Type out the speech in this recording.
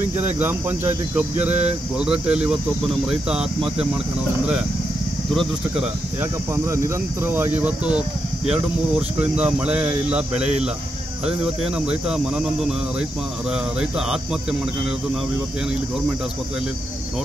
ಕೆರೆ ಗ್ರಾಮ ಪಂಚಾಯತಿ ಕಬ್ಗೆರೆ ಗೊಲ್ರಟ್ಟೆಯಲ್ಲಿ ಇವತ್ತೊಬ್ಬ ನಮ್ಮ ರೈತ ಆತ್ಮಹತ್ಯೆ ಮಾಡ್ಕೊಂಡವನಂದರೆ ದುರದೃಷ್ಟಕರ. ಯಾಕಪ್ಪ ಅಂದರೆ ನಿರಂತರವಾಗಿ ಇವತ್ತು 2-3 ವರ್ಷಗಳಿಂದ ಮಳೆ ಇಲ್ಲ, ಬೆಳೆ ಇಲ್ಲ. ಅದರಿಂದ ಇವತ್ತೇನು ನಮ್ಮ ರೈತ ಮನನೊಂದು ರೈತ ಆತ್ಮಹತ್ಯೆ ಮಾಡ್ಕೊಂಡಿರೋದು ನಾವು ಇವತ್ತೇನು ಇಲ್ಲಿ ಗೌರ್ಮೆಂಟ್ ಆಸ್ಪತ್ರೆಯಲ್ಲಿ.